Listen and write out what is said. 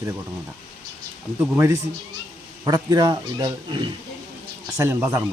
ঘটনাটা আমি তো ঘুমাই দিছি, হঠাৎ করে এটা সাইলেন্ট বাজার।